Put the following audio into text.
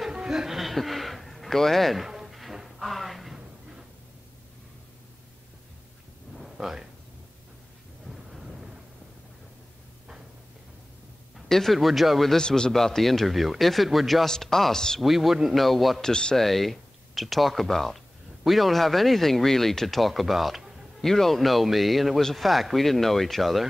Go ahead. Right. If it were just, well, this was about the interview. If it were just us, we wouldn't know what to say, to talk about. We don't have anything really to talk about. You don't know me, and it was a fact, we didn't know each other.